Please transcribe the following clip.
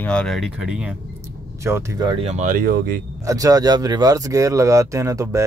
Already खड़ी हैं, चौथी गाड़ी हमारी होगी। अच्छा, जब रिवर्स गियर लगाते हैं ना तो बैक।